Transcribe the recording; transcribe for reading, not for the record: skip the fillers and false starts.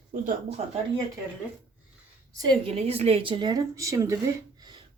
Bu da bu kadar yeterli. Sevgili izleyicilerim, şimdi bir